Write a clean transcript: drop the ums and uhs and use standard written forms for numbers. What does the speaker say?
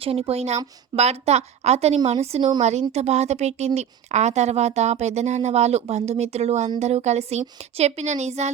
చనిపోయిన భర్త అతని మనసును మరింత బాధ పెట్టింది. ఆ తర్వాత పెద్దనాన్న వాళ్ళు, బంధుమిత్రులు అందరూ కలిసి చెప్పిన నిజాలు.